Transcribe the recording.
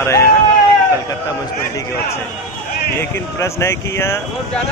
रहे हैं कलकत्ता म्युनिसिपैलिटी की ओर से। लेकिन प्रश्न है कि यह